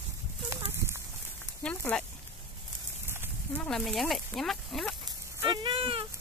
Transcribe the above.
Nhắm mắt lại. Nhắm mắt lại mày dẫn đi, nhắm mắt, nhắm mắt.